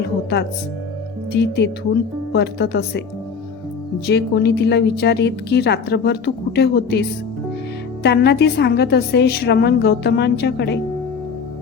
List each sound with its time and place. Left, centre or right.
1.3 s a woman's voice: left
4.0 s a woman's voice: left
8.0 s a woman's voice: left